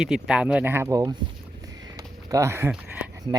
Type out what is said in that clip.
ที่ติดตามด้วยนะครับผม ก็ ใน